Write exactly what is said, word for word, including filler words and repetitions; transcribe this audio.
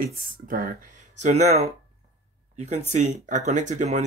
It's back. So now you can see I connected the monitor.